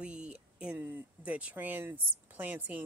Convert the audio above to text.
In the transplanting.